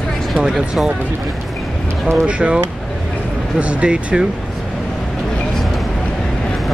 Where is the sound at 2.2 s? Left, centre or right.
Right.